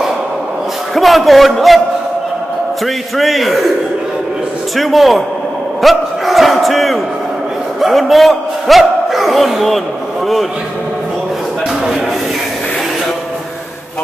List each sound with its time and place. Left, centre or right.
0.9 s a man's voice: centre
3.2 s a man's voice: centre
4.7 s a man's voice: centre